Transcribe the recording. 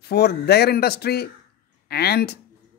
For their industry and